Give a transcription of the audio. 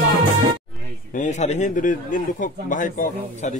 Ni sari hin duri din dukhok bahai kok sari.